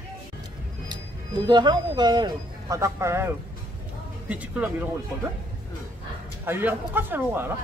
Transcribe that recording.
요새 한국에 바닷가에 비치클럽 이런 거 있거든? 발리랑 똑같이 하는 거 알아?